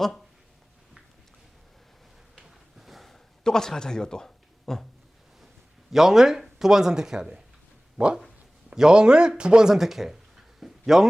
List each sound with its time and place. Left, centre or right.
2.4 s a sound: centre
5.9 s speech: centre
10.6 s dog: centre